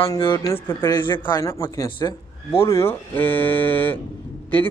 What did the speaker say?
Gördüğünüz PPRC kaynak makinesi. Boruyu delik.